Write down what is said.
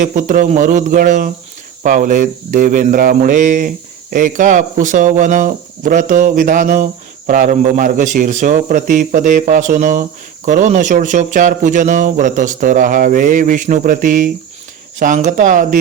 पुत्र मरुद्गण पावले देवेंद्रामुळे. एका पुसवन व्रत विधान प्रारंभ मार्गशीर्ष प्रतिपदेपासून करोन षोडशोपचार पूजन व्रतस्थ राहावे विष्णुप्रती. सांगता.